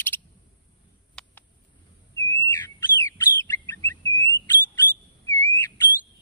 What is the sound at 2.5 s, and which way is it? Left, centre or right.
Bird, centre.